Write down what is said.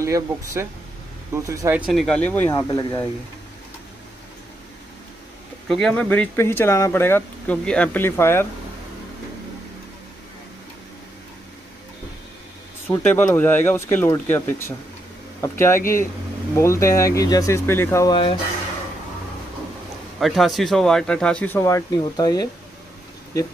लिया बुक से, दूसरी साइड से निकालिए, वो यहाँ पे लग जाएगी, क्योंकि हमें ब्रिज पे ही चलाना पड़ेगा, क्योंकि एम्पलीफायर सूटेबल हो जाएगा उसके लोड के अपेक्षा। अब क्या है कि बोलते हैं कि जैसे इस पे लिखा हुआ है 8800 वाट, 8800 वाट नहीं होता ये।